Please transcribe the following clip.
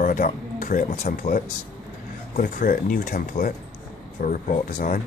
I create my templates. I'm going to create a new template for report design.